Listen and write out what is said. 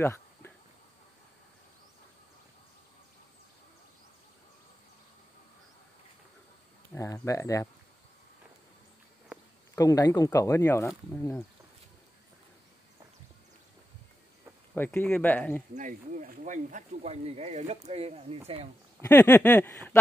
Được. À, bệ đẹp. Công đánh công cẩu rất nhiều lắm. Quay kỹ cái bệ nhỉ. Này cứ vanh phát xung quanh thì cái nước cái đi xem.